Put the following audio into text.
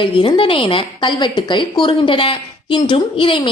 இருந்தன என கல்வெட்டுக்கள் கூறுகின்றன. இன்றும் இதை